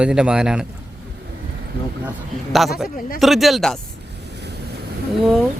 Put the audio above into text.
ഇതിന്റെ മകനാണ് ദാസപ്പൻ, ത്രിജൽ ദാസ്. ഓ.